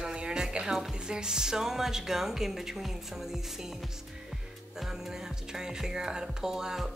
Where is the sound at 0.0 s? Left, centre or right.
Centre.